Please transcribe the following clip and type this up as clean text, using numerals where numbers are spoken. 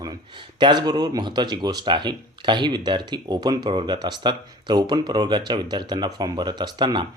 म्हणून. त्याचबरोबर महत्त्वाची गोष्ट आहे, काही विद्यार्थी ओपन प्रवर्गात असतात, तर ओपन प्रवर्गाच्या विद्यार्थ्यांना फॉर्म भरत असताना.